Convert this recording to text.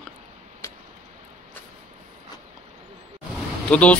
तो दोस्तों।